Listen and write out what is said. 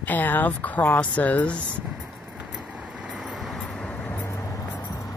Ave crosses.